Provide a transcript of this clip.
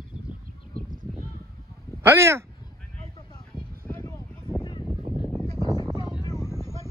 Allez, hein.